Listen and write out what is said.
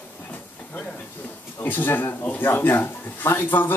Ik zou zeggen, Ja. Maar ik wou wel.